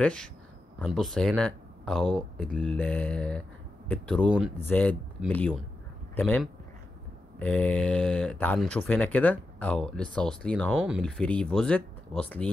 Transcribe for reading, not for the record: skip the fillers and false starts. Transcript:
Refresh. هنبص هنا اهو الترون زاد مليون. تمام. تعالوا نشوف هنا كده اهو، لسه واصلين اهو من ال free faucet واصلين.